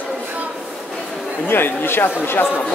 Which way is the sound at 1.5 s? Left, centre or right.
Left.